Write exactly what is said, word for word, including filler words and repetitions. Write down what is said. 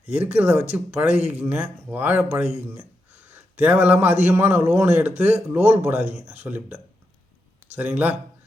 இருக்கிறத வச்சு பழகிக்கிங்க, வாழ பழகிக்கிங்க. தேவையில்லாமல் அதிகமான லோனை எடுத்து லோல் போடாதீங்க, சொல்லிவிட்டேன். சரிங்களா?